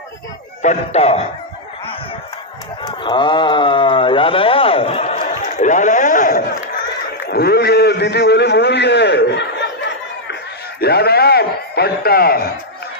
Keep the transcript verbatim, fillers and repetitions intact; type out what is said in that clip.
पट्टा। हाँ, याद आया, याद आया? भूल गए दीदी, बोली भूल गए, याद आया? पट्टा।